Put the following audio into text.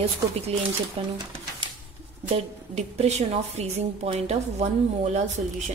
క్రయోస్కోపిక్లీ ఏం చెప్పాను? The depression of freezing point of 1 molar solution.